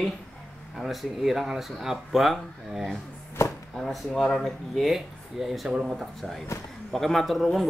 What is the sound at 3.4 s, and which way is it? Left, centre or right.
Chopping, left.